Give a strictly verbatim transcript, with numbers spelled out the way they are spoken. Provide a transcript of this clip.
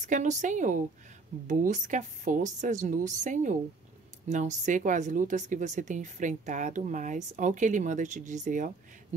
No Senhor. Busca forças no Senhor. Não sei quais as lutas que você tem enfrentado, mas ó o que ele manda te dizer, ó.